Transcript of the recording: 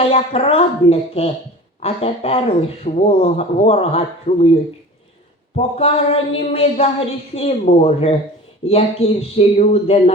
Як радники, а тепер лиш ворога чують. Покарані ми за гріхи, Боже, які всі люди.